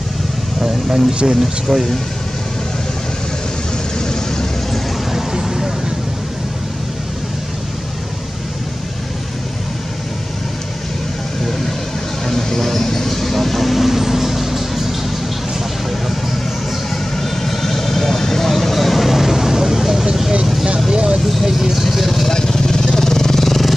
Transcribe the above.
ហើយបាញ់ជើងនេះស្គយ។